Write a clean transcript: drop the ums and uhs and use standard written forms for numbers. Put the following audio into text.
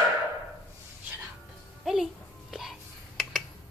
Shut up. Ellie.